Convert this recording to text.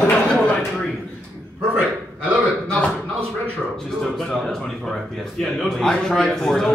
4x3. Perfect. I love it. Now it's retro. Just don't start the 24 FPS. Yeah, no. I tried 4.